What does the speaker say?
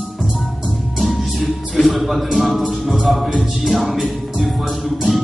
Je sais ce que je ferai pas demain tant que je me rappelle d'hier, mais des fois je l'oublie.